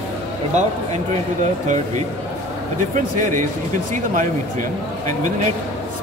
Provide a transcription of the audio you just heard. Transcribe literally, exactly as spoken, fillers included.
We're about to enter into the third week. The difference here is you can see the myometrium, and within it